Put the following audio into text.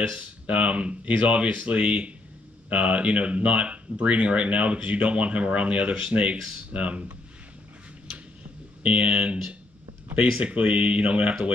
He's obviously, you know, not breeding right now because you don't want him around the other snakes. And basically, you know, I'm gonna have to wait.